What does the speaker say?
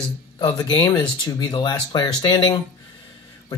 Of the game is to be the last player standing, which